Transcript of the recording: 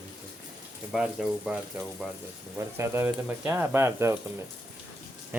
કે બહાર જવું, બહાર જવું, બહાર જવું. વરસાદ આવે તમે ક્યાં બહાર જાઓ તમે?